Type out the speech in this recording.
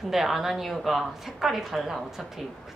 근데 안 한 이유가 색깔이 달라. 어차피.